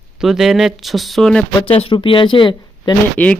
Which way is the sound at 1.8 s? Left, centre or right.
Left.